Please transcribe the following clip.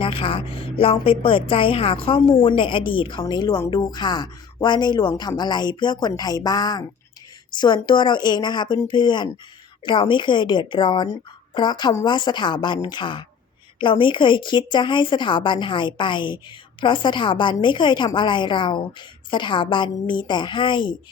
นะคะ ลองไปเปิดใจหาข้อมูลในอดีตของในหลวงดูค่ะ ว่าในหลวงทำอะไรเพื่อคนไทยบ้าง ส่วนตัวเราเองนะคะเพื่อนๆ เราไม่เคยเดือดร้อน เพราะคำว่าสถาบันค่ะ เราไม่เคยคิดจะให้สถาบันหายไป เพราะสถาบันไม่เคยทำอะไรเรา สถาบันมีแต่ให้